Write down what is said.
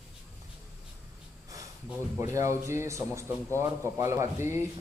ବହୁତ ବଢ଼ିଆ ହଉଛି ସମସ୍ତଙ୍କର କପାଳଭାତି।